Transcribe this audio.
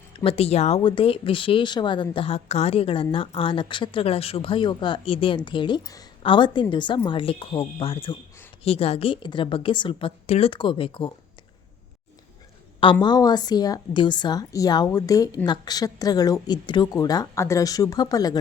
ಮತ್ತು ಯಾವುದೇ ವಿಶೇಷವಾದಂತಹ ಕಾರ್ಯಗಳನ್ನು ಆ ನಕ್ಷತ್ರಗಳ ಶುಭಯೋಗ ಇದೆ ಅಂತ ಹೇಳಿ ಅವತ್ತಿನ ದಿವಸ ಮಾಡಲಿಕ್ಕೆ ಹೋಗಬಾರ್ದು. ಹೀಗಾಗಿ ಇದರ ಬಗ್ಗೆ ಸ್ವಲ್ಪ ತಿಳಿದುಕೋಬೇಕು. ಅಮಾವಾಸ್ಯೆಯ ದಿವಸ ಯಾವುದೇ ನಕ್ಷತ್ರಗಳು ಇದ್ದರೂ ಕೂಡ ಅದರ ಶುಭ ಫಲಗಳು.